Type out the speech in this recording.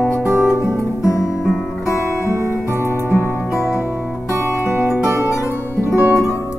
(no speech)